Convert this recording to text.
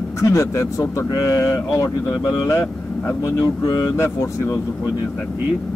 Künetet szoktak alakítani belőle, hát mondjuk ne forszírozzuk, hogy néznek ki.